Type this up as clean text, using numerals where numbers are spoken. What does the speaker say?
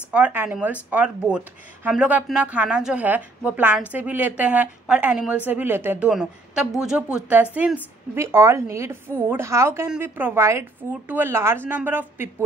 और animals or both. हम लोग अपना खाना जो है वो प्लांट से भी लेते हैं और एनिमल से भी लेते हैं, दोनों। तब बूझो पूछता है, since we all need food, how can we provide food to a large number of people?